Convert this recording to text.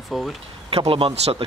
Forward. A couple of months at the